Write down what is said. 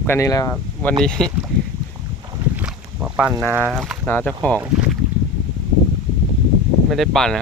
กันนี้แล้วครับ วันนี้ มาปั่นนาครับนาเจ้าของ ไม่ได้ปั่นนะ